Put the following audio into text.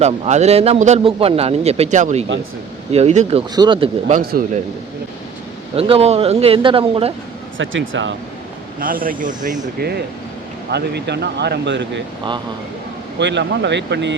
அதுலேருந்து தான் முதல் புக் பண்ணான் இங்கே பெச்சாபுரிக்கு, இதுக்கு சூரத்துக்கு பங்சூர்லேருந்து. எங்கே எந்த இடம் கூட? சச்சிங்ஸா. 4:30க்கு ஒரு ட்ரெயின் இருக்குது. அது விட்டோம்னா 6:50 இருக்குது. ஆஹா. போயிடலாமா இல்லை வெயிட் பண்ணி?